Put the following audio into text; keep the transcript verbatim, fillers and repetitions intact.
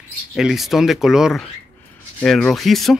El listón de color eh, rojizo.